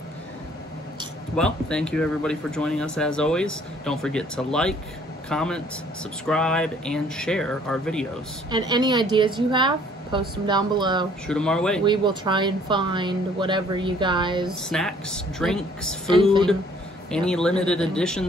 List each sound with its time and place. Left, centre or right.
1.3 s speech: centre
8.5 s speech: centre
11.2 s speech: centre
11.8 s speech: centre
14.7 s speech: centre
17.1 s speech: centre